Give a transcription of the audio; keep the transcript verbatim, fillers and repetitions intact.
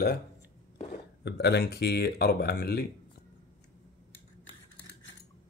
ب Allen key أربعة ملي.